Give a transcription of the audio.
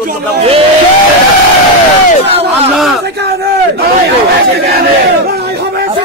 আমরা।